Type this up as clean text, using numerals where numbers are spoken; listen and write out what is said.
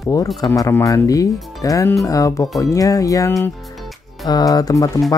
Kamar mandi, dan pokoknya yang tempat-tempat.